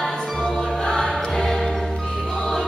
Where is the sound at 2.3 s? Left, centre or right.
Centre.